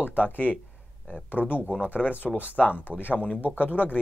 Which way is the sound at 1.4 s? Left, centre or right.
Left.